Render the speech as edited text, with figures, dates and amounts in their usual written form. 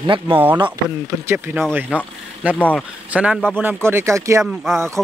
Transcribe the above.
ນັດໝໍເນາະ ເພິ່ນເຈັບພີ່ນ້ອງເອີຍເນາະ ນັດໝໍ. ສະນັ້ນບ່າວບຸນນຳກໍໄດ້ກະກຽມຂອ